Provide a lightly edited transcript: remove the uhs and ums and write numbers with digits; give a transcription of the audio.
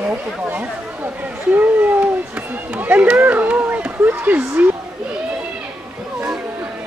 Zie je? En daar ook, goed gezien.